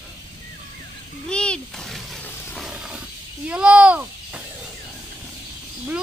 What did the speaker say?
Green, yellow, blue.